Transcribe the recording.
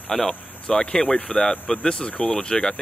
I know. So I can't wait for that, but this is a cool little jig.